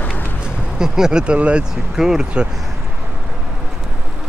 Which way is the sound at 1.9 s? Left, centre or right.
Centre.